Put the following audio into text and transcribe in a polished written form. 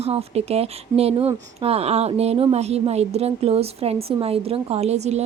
Half టికే నేను మహి మా ఇద్దరం క్లోజ్ ఫ్రెండ్స్, మా ఇద్దరం కాలేజీలో.